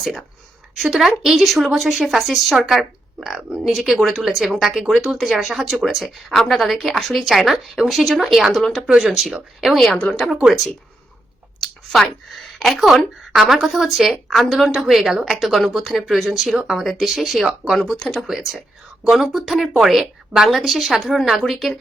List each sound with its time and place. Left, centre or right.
0.8 s speech: centre
2.6 s speech: centre
8.9 s speech: centre
9.6 s speech: centre
10.0 s speech: centre
11.6 s a sound: centre
13.5 s speech: centre
18.3 s speech: centre
19.5 s speech: centre